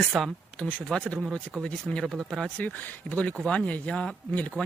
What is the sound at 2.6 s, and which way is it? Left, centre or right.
Speech, left.